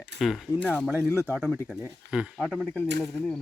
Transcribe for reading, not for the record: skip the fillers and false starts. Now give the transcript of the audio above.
ಇನ್ನು ಮಳೆ ನಿಲ್ಲುತ್ತೆ ಆಟೋಮೆಟಿಕಲಿ. ಆಟೋಮೆಟಿಕಲಿ ನಿಲ್ಲೋದ್ರಿಂದ.